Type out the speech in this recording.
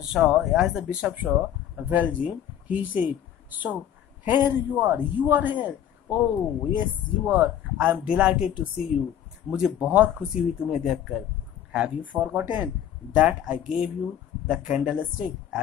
As the bishop saw Valjean, he said, "So here you are, you are here. Oh yes, you are. I am delighted to see you. मुझे बहुत खुशी हुई तुम्हें देखकर। Have you forgotten that I gave you the candlestick?